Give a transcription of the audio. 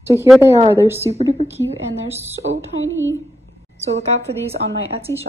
So here they are. They're super duper cute and they're so tiny. So look out for these on my Etsy shop.